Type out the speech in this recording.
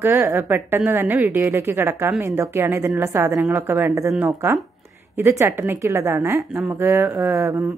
നമുക്ക് പെട്ടെന്ന് തന്നെ വീഡിയോയിലേക്ക് കിടക്കാം. എന്തൊക്കെയാണ് ഇതിനുള്ള സാധനങ്ങളൊക്കെ വേണ്ടതെന്ന് നോക്കാം. ഇത് ചട്ടണിക്കുള്ളതാണ്. നമുക്ക്